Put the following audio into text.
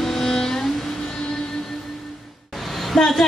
那在。